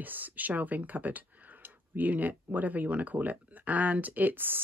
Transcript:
This shelving cupboard unit, whatever you want to call it. And it's